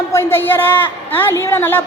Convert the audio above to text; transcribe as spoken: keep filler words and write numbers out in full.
போய் இந்த இயரை ஆ லீவில் நல்லா.